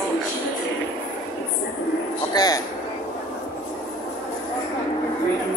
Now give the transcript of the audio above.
Oke.